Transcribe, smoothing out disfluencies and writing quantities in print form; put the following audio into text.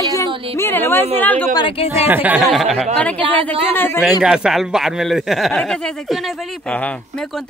Mire, le voy a decir algo para que se decepcione. Para que se decepcione de Felipe. Venga a salvarme, le dije. Para que se decepcione de Felipe. Ajá. Me contaron.